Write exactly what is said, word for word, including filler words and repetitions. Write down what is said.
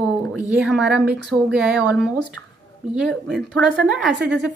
तो ये हमारा मिक्स हो गया है ऑलमोस्ट। ये थोड़ा सा ना ऐसे जैसे।